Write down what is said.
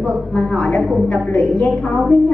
Vực mà họ đã cùng tập luyện gian khó với nhau.